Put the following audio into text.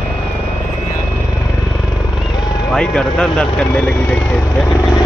भाई गर्दन दर्द करने लगी देखते देखते।